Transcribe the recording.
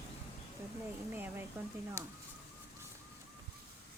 จดเลขอีแม่ไว้ก่อนพี่น้อง